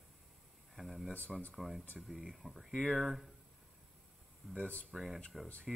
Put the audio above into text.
And then this one's going to be over here. This branch goes here.